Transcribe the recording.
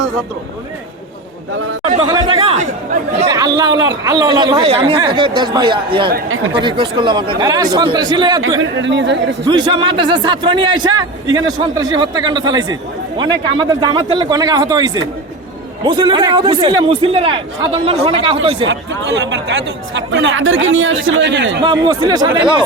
দখলের জায়গা এটা আল্লাহ আল্লাহ আল্লাহ। ভাই, আমি আপনাকে দেশ ভাই কত রিকোয়েস্ট করলাম আপনাকে। এরা সন্ত্রাসী লইয়া 200 মাদ্রাসার ছাত্র নিয়ে আইসা এখানে সন্ত্রাসী হত্যাকাণ্ড চালাইছে। অনেক আমাদের জামাতের লোক অনেক আহত হয়েছে। মুসলিমরা সাধারণ মানুষ অনেক আহত হয়েছে। কাদেরকে নিয়ে আসছিল এখানে? বা মুসলিমের সাথে।